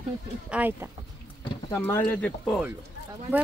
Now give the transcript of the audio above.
Ahí está. Tamales de pollo.